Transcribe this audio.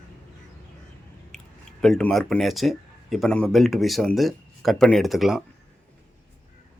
Belt mark பண்ணியாச்சு. இப்போ நம்ம பெல்ட் பீஸை வந்து கட் பண்ணி எடுத்துக்கலாம்.